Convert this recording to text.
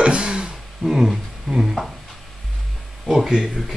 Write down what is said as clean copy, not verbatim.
Okay.